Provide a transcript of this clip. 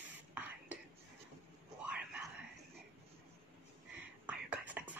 And watermelon. Are you guys excited?